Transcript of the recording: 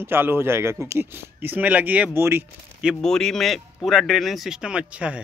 चालू हो जाएगा, क्योंकि इसमें लगी है बोरी। ये बोरी में पूरा ड्रेनेज सिस्टम अच्छा है।